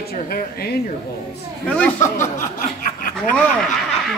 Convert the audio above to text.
Your hair and your balls. At least. Whoa.